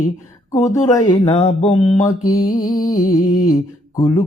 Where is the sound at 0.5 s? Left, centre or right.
Centre.